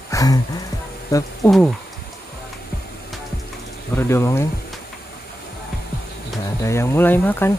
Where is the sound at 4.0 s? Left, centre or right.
Centre.